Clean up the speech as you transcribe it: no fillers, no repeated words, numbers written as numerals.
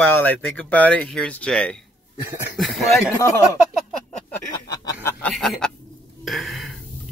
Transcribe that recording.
While I think about it, here's Jay. What? No.